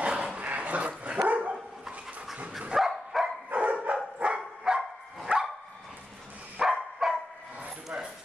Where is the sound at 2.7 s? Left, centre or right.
Centre.